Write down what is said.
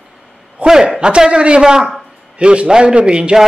会。那在这个地方，he is likely to be in charge.